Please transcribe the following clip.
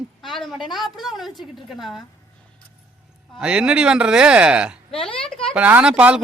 ஆட மாட்டேன். நான் அப்படிதான் உன்னை வச்சுக்கிட்டு இருக்கேனா? அது என்னடி பண்றது? விளையாட்டு. இப்ப நானே பால்.